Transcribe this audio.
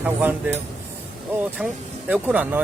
타고 가는데요. 에어컨 안 나와요.